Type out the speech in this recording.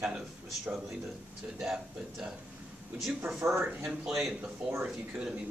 Kind of was struggling to adapt, but would you prefer him play at the four if you could? I mean,